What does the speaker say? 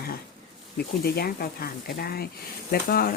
ค่ะ หรือคุณจะย่างเตาถ่านก็ได้ แล้วก็